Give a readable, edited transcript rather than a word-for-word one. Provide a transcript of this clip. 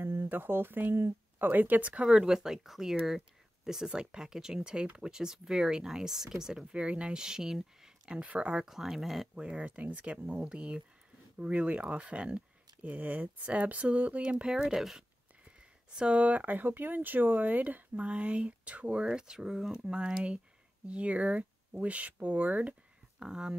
And the whole thing, oh, it gets covered with like clear, this is like packaging tape, which is very nice. It gives it a very nice sheen. And for our climate where things get moldy really often, it's absolutely imperative. So I hope you enjoyed my tour through my year wish board.